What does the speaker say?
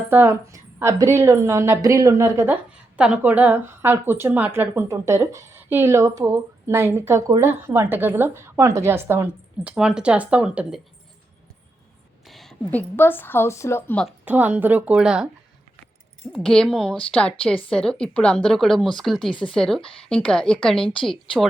తర్వాత నబ్రీలు ఉన్నారు కదా, తను కూడా వాళ్ళు కూర్చొని మాట్లాడుకుంటుంటారు. ఈలోపు నైనిక కూడా వంటగదిలో వంట చేస్తూ ఉంటుంది. బిగ్ బాస్ హౌస్లో మొత్తం అందరూ కూడా గేము స్టార్ట్ చేశారు. ఇప్పుడు అందరూ కూడా ముసుగులు తీసేశారు. ఇంకా ఇక్కడి నుంచి.